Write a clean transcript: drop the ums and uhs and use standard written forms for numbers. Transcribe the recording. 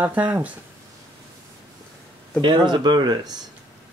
Times. Yeah, there's a bonus.